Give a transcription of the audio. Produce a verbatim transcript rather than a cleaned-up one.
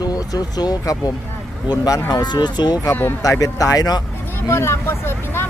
สู้สู้สู้ครับผมบุญบ้านเฮาสู้สู้ครับผมตายเป็นตายเนาะ นี่บ่ลำบ่สวยปีหน้า